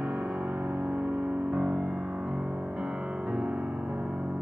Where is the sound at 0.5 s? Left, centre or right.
Right.